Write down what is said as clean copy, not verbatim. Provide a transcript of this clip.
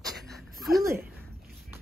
Feel it.